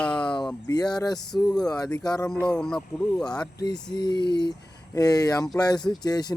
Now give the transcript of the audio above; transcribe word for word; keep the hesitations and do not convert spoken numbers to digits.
BRS అధికారంలో ఉన్నప్పుడు RTC employees చేసిన.